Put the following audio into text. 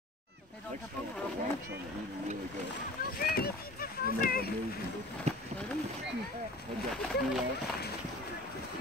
Next time I put wax on it, it'll really go. They make amazing. I've got wax.